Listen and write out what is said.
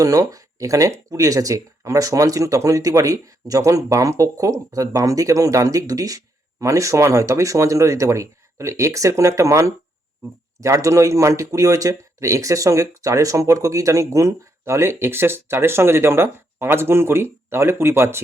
জন্য এখানে 20 এসেছে। আমরা সমান চিহ্ন তখনই দিতে পারি যখন বাম পক্ষ অর্থাৎ বাম দিক এবং ডান দিক দুটি মানই সমান হয়, তবেই সমান চিহ্নটা দিতে পারি। তাহলে এক্সের কোনো একটা মান যার জন্য এই মানটি 20 হয়েছে, তাহলে এক্সের সঙ্গে চারের সম্পর্ক কি জানি? গুণ। তাহলে এক্সের চারের সঙ্গে যদি আমরা 5 গুণ করি তাহলে 20 পাচ্ছি।